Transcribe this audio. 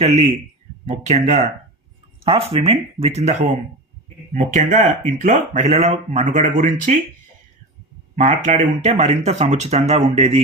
ముఖ్యంగా, of women within the home, ముఖ్యంగా ఇంట్లో మహిళల మనుగడ గురించి మాట్లాడి ఉంటే మరింత సముచితంగా ఉండేది.